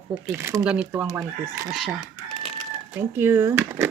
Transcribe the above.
Okay, kung ganito ang one piece. O siya. Thank you.